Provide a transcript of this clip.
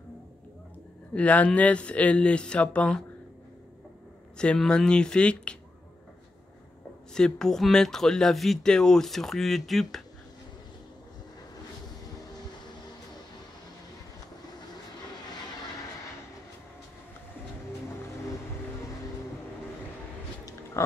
La neige et les sapins, c'est magnifique. C'est pour mettre la vidéo sur YouTube.